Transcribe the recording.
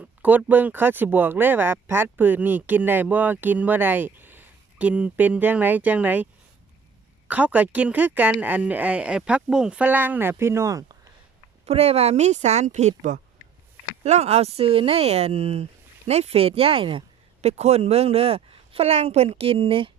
กดเบิ่งเขาสิบอกเลยว่าผักพืชนี่กินได้บ่กินบ่ได้ กินเป็นจั่งใดจั่งใด เขาก็กินคือกัน อันไอ้ผักบุ้งฝรั่งน่ะพี่น้อง ผู้ใดว่ามีสารพิษบ่ ลองเอาชื่อในเฟซยายน่ะ ไปค้นเบิ่งเด้อ ฝรั่งเพิ่นกินเด้